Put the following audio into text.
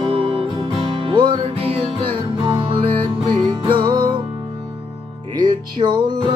What it is that won't let me go. It's your love.